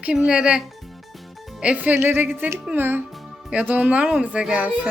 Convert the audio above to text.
Kimlere? Efe'lere gidelim mi? Ya da onlar mı bize gelsin?